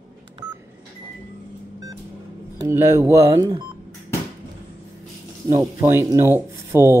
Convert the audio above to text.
And low 1, 0.04.